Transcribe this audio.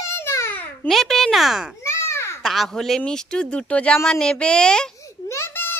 নেবে না? তাহলে মিষ্টু দুটো জামা নেবে? নেবে।